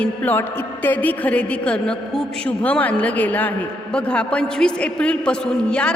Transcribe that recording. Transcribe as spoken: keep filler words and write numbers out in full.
Plot इत्यादी खरेदी करणं खूप शुभ मानलं गेलं आहे. बघा, पंचवीस एप्रिलपासून या.